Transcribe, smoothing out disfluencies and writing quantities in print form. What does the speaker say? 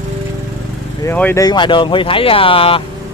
Thì Huy đi ngoài đường Huy thấy.